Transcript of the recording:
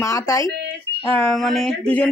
মা তাই, মানে দুজন।